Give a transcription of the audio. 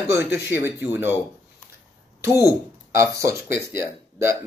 I'm going to share with you now two of such questions that